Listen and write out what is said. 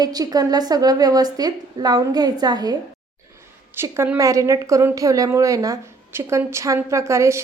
चिकनला सगळं व्यवस्थित लावून घ्यायचं आहे. चिकन मॅरिनेट करून ठेवल्यामुळे ना चिकन छान प्रकारे.